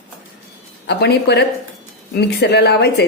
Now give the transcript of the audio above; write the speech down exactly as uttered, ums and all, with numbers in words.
आपण हे परत मिक्सरला लावायचंय.